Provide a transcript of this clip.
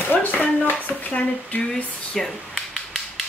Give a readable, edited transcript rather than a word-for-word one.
Und dann noch so kleine Döschen.